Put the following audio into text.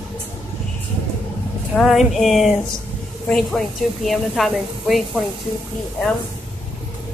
The time is 3:22 p.m. The time is 3:22 p.m.